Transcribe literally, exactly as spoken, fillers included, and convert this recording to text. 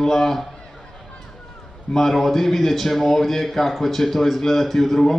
Marodi. Vidjet ćemo ovdje kako će to izgledati u drugom.